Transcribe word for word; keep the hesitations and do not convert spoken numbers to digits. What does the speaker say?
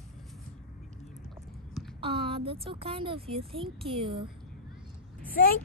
Aw, that's so kind of you. Thank you. Thank